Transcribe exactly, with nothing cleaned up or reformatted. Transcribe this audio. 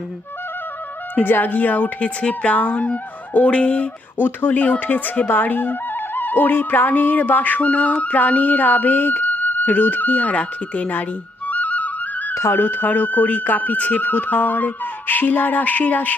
জাগিয়া উঠেছে প্রাণ, ওরে উথলে উঠেছে বাড়ি, ওরে প্রাণের বাসনা, প্রাণের আবেগ রুধিয়া রাখিতে নারী। থর থর করি কাঁপিছে ভূধর, শিলা রাশি রাশি।